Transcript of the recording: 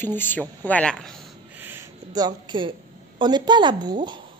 Finition, voilà. Donc, on n'est pas à la bourre.